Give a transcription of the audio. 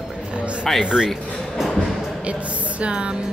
I agree. It's